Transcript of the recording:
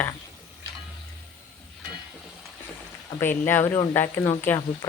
അപ്പോൾ എല്ലാവരും ഉണ്ടാക്കി നോക്കിയ അഭിപ്രായം.